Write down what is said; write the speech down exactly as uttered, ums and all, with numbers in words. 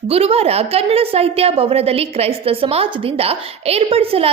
ಗುರುವಾರ ಕನ್ನಡ ಸಾಹಿತ್ಯ ಭವನದಲ್ಲಿ ಕ್ರೈಸ್ತ ಸಮಾಜದಿಂದ ಏರ್ಪಡಿಸಲಾದ.